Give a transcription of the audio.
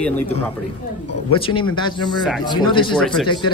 And leave the property. What's your name and badge number? Sachs, You know this is a protected